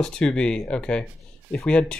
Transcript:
Plus 2b, okay. If we had